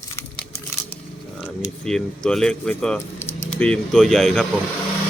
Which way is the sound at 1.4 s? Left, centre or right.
Centre.